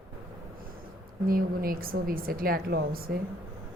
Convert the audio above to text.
90 ગુણ્યા 120 એટલે આટલો આવશે.